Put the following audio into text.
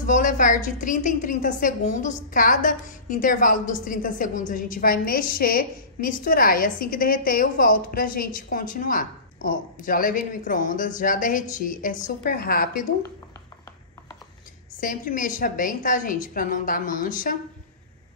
Vou levar de 30 em 30 segundos, cada intervalo dos 30 segundos a gente vai mexer, misturar. E assim que derreter eu volto pra gente continuar. Ó, já levei no micro-ondas, já derreti, é super rápido. Sempre mexa bem, tá, gente? Pra não dar mancha.